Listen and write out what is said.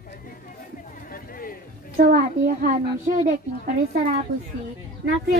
สวัสดีค่ะ หนูชื่อเด็กหญิงปริศราบุตรศรีนักเรียน